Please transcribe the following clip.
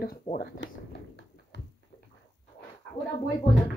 Los piratas. Ahora vuelvo.